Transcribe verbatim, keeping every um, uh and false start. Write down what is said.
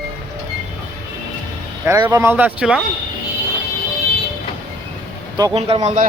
এর আগেরবার মালদা আসছিলাম, তখনকার মালদা।